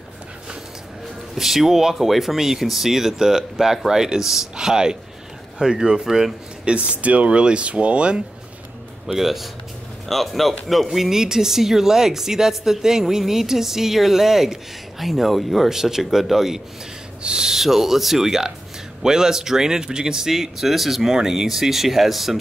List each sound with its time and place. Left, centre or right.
1.3 s speech: centre
6.6 s speech: right
9.0 s speech: centre